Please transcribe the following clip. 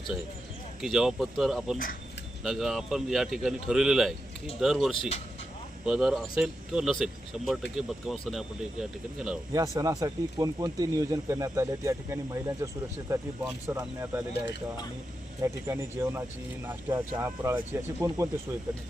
आहे की जेव्हा पत्तर आपण या ठिकाणी ठरवलेलं आहे की दरवर्षी पदार असेल किंवा नसेल, 100% बदकाम सण आपण या ठिकाणी घेणार आहोत. या सणासाठी कोणकोणते नियोजन करण्यात आले आहेत? या ठिकाणी महिलांच्या सुरक्षेसाठी बाउन्सर आणण्यात आलेले आहे का? आणि या ठिकाणी जेवणाची, नाश्ता, चहा, फराळाची अशी कोणकोणते सोय करण्यात?